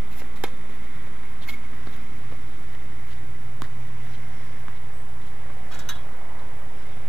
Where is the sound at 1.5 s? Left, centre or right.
Centre.